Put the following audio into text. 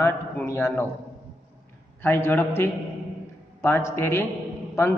8 ગુણ્યા 9 થાય ઝડપથી, 5 તેરી 15.